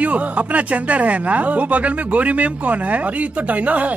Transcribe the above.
अपना चंदर है ना, वो बगल में गोरी मेम कौन है? अरे ये तो डायना है।